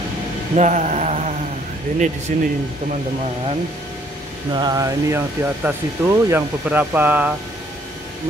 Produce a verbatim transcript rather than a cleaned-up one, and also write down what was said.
Nah, ini di sini teman-teman. Nah, ini yang di atas itu yang beberapa.